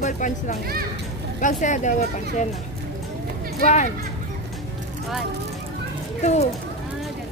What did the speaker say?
Double punch lang yun. Pag sa'yo, double punch. Yan na. 1. 1. 2.